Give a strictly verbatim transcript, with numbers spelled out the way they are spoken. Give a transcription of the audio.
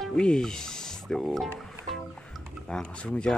Wih, tuh. Langsung.